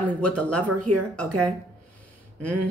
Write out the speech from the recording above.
With a lover here, okay?